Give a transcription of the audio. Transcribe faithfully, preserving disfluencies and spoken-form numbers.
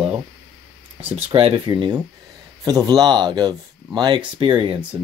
Subscribe if you're new for the vlog of my experience in